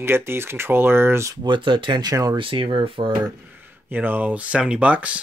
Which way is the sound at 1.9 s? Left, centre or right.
Right.